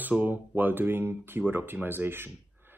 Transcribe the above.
Also while doing keyword optimization.